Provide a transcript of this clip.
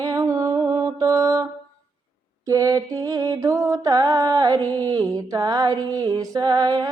હું તો કેતી ધુતારી તારી.